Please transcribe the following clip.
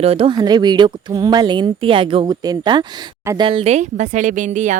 ಇರೋದು. ಅಂದರೆ ವಿಡಿಯೋ ತುಂಬ ಲೆಂತಿ ಆಗಿ ಹೋಗುತ್ತೆ ಅಂತ. ಅದಲ್ಲದೆ ಬಸಳೆ ಬೆಂದಿ ಯಾವ